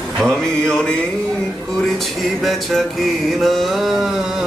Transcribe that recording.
আমি অনেক করেছি বেচা কিনা।